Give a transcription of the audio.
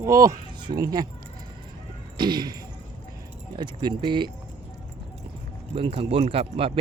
โอ้ สูงแฮง เดี๋ยวจะขึ้นไปเบิ่งข้างบนครับว่า